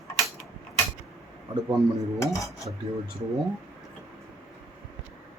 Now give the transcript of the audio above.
அடுப்பு ஆன் பண்ணிடுவோம், சட்டியை வச்சுருவோம்.